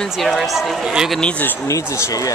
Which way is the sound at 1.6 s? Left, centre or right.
Left.